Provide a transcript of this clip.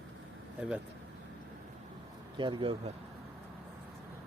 Evet. Gel Gevher.